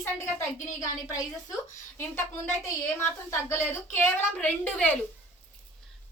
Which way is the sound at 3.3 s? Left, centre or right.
Left.